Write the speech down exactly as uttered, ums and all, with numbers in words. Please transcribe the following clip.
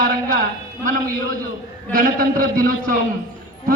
మనం ఈరోజు గణతంత్ర దినోత్సవం.